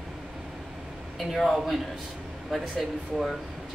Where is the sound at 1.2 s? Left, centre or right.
Centre.